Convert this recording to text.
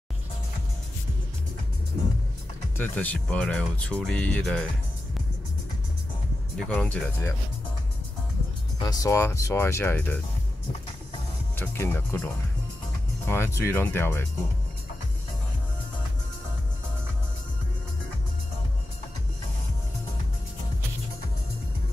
这就是玻璃有处理彼个，你看拢一粒一粒，啊刷刷一下，伊就足紧就骨落来，看彼水拢调袂久。